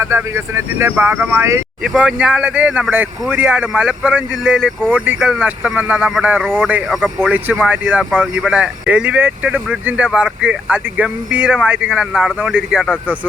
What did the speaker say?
വികസനത്തിന്റെ ഭാഗമായി ഇപ്പോൾ ഞാനുള്ളത് നമ്മുടെ കൂരിയാട് മലപ്പുറം ജില്ലയിൽ കോടികൾ നഷ്ടമെന്ന നമ്മുടെ റോഡ് ഒക്കെ പൊളിച്ചു മാറ്റിയത്. അപ്പോൾ ഇവിടെ എലിവേറ്റഡ് ബ്രിഡ്ജിന്റെ വർക്ക് അതിഗംഭീരമായിട്ട് ഇങ്ങനെ നടന്നുകൊണ്ടിരിക്കുക കേട്ടോ.